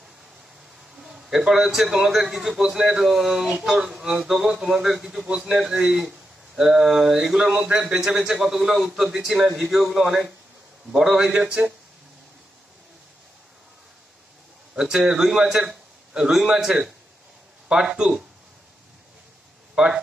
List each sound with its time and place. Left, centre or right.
0.9 s a sound: centre
1.5 s a man's voice: centre
14.8 s a man's voice: centre
19.7 s speech: centre